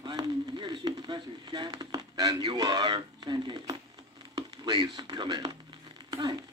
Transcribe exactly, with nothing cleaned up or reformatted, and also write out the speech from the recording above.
I'm here to see Professor Schatz. And you are? Santese. Please come in. Thanks.